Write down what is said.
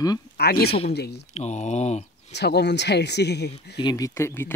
응? 아기 소금쟁이. 저거 뭔지 알지? 이게 밑에.